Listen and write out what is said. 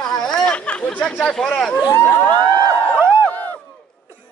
है, मनशाक चाय फरक.